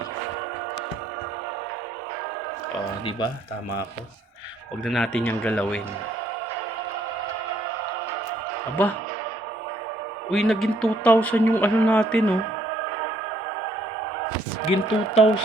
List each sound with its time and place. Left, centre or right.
4.9 s speech: centre
10.2 s speech: centre
14.7 s speech: left